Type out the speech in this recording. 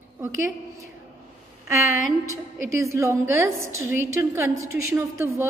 Okay, and it is longest written constitution of the world.